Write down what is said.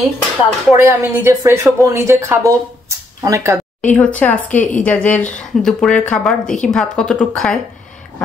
তারপরে আমি নিজে ফ্রেশ হবো, নিজে খাবো, অনেক কাজ। এই হচ্ছে আজকে ইজাজের দুপুরের খাবার। দেখি ভাত কতটুকু খায়।